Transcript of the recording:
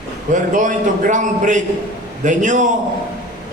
We're going to groundbreak the new